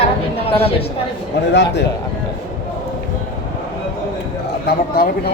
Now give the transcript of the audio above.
মানে রাতে। তারাবি।